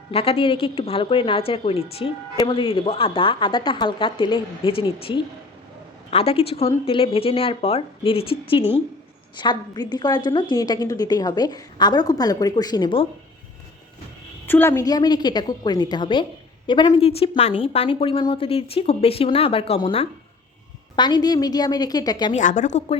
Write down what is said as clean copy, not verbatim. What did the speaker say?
ঢাকা দিয়ে রেখে একটু ভালো করে নাড়াচাড়া করে নিচ্ছি। এর মধ্যে দিয়ে দেবো আদা। আদাটা হালকা তেলে ভেজে নিচ্ছি। আদা কিছুক্ষণ তেলে ভেজে নেওয়ার পর দিয়ে দিচ্ছি চিনি। স্বাদ বৃদ্ধি করার জন্য চিনিটা কিন্তু দিতেই হবে। আবারও খুব ভালো করে কষিয়ে নেব। চুলা মিডিয়ামে রেখে এটা কুক করে নিতে হবে। এবার আমি দিচ্ছি পানি। পানি পরিমাণ মতো দিচ্ছি, খুব বেশিও না আবার কমও না। পানি দিয়ে মিডিয়ামে রেখে এটাকে আমি আবারও কুক করে।